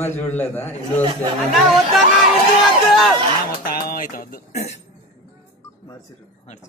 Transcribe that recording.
చూడలేదా? ఇందు వస్తే. మొత్తం ఆగం వద్దు.